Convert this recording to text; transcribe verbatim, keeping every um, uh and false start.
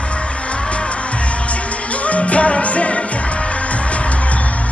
파란색.